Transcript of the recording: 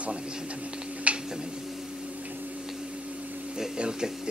Evidentemente, evidentemente. El que